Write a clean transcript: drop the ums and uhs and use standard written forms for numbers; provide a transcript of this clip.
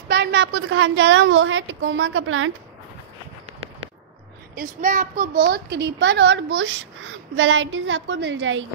Plant मैं आपको दिखाने जा रहा हूँ वो है टिकोमा का प्लांट। इसमें आपको बहुत क्रीपर और बुश वैरायटीज आपको मिल जाएगी।